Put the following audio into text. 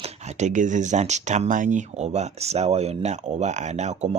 Ategeezezza nti tamanyi oba ssaawa yonna oba anaakoma.